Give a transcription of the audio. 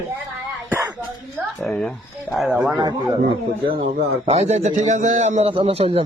তাই না? আচ্ছা আচ্ছা, ঠিক আছে, আপনারা চলে যান।